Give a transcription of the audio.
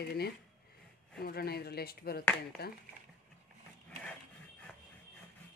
ಇದ್ದೀನಿ, ನೋಡೋಣ ಇದರಲ್ಲಿ ಎಷ್ಟು ಬರುತ್ತೆ ಅಂತ.